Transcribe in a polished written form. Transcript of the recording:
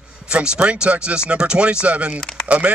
From Spring, Texas, number 27, Amanda.